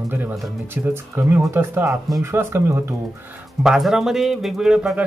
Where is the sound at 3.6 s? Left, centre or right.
Centre.